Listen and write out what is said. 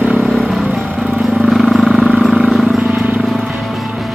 (no speech)